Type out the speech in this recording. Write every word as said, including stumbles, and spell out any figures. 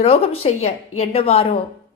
துரோகம் செய்ய எண்ணுவாரோ?